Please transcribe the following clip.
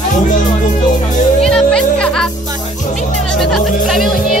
Je nám pecka a myslím, že sme zase spravili.